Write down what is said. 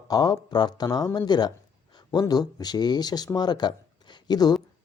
ಆ ಪ್ರಾರ್ಥನಾ ಮಂದಿರ ಒಂದು ವಿಶೇಷ ಸ್ಮಾರಕ ಇದು.